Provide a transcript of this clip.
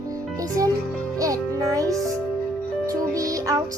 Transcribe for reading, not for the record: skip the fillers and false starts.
Isn't it nice to be?